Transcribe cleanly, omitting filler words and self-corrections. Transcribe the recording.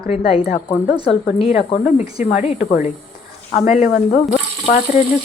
4ರಿಂದ 5 ಹಾಕ್ಕೊಂಡು ಸ್ವಲ್ಪ ನೀರು ಹಾಕ್ಕೊಂಡು ಮಿಕ್ಸಿ ಮಾಡಿ ಇಟ್ಕೊಳ್ಳಿ. ಆಮೇಲೆ ಒಂದು ಪಾತ್ರೆಯಲ್ಲಿ.